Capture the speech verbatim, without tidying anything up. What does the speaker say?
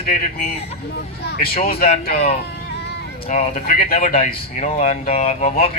Me. It shows that uh, uh, the cricket never dies, you know, and uh, I've worked.